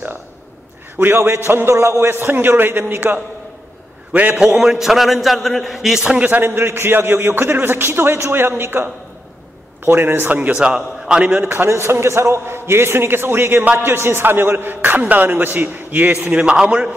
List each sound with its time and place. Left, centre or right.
0.9 s a man's voice: right
4.6 s a man's voice: centre
6.0 s a man's voice: right
10.6 s a man's voice: centre
11.4 s a man's voice: right
16.3 s a man's voice: centre